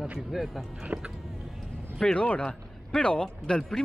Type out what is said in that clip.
La TZ. Per ora, però dal primo